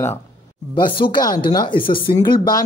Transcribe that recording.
Bazooka antenna is a single band